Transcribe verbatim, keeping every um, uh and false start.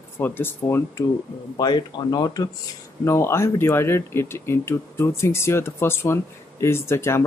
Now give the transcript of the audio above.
for this phone to buy it or not. Now I have divided it into two things here. The first one is the camera.